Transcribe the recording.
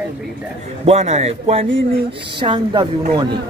Bwana, kwa nini shanga viunoni?